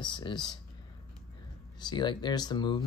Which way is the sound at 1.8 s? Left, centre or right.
Centre.